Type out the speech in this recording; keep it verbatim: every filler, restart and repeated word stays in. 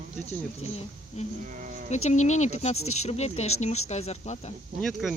Детей нет. Детей нет. Мгм. Но тем не менее, пятнадцать тысяч рублей — это, конечно, не мужская зарплата. Нет, конечно.